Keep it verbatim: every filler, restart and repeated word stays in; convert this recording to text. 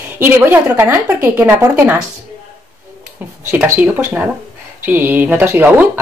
Y me voy a otro canal porque que me aporte más. Si te has ido, pues nada. Si no te has ido aún,